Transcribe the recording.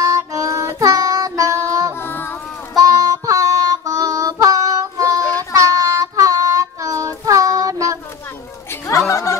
Đ, Th, N, Ba, Pha, Bơ, Phơ, Ngơ, Ta, Tha, Tơ, Thơ, Nơ.